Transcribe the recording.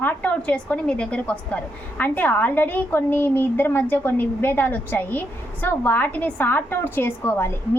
Sort out చేసుకొని మీ దగ్గరకు వస్తారు. అంటే ఆల్రెడీ కొన్ని మీ ఇద్దరి మధ్య కొన్ని విభేదాలు వచ్చాయి. సో వాటిని సార్ట్ అవుట్ చేసుకోవాలి. మీ.